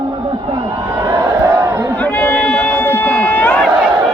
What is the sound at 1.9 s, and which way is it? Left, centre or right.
Run, left.